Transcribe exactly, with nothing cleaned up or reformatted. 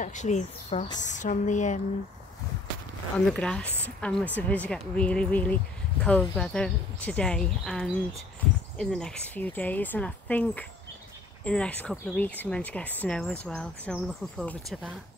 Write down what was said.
Actually frost on the um, on the grass, and we're supposed to get really, really cold weather today and in the next few days, and I think in the next couple of weeks we're meant to get snow as well, so I'm looking forward to that.